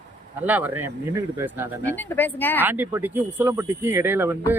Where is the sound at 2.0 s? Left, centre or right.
Centre.